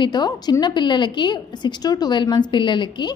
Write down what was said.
మీతో చిన్న పిల్లలకి 6 to 12 months పిల్లలకి.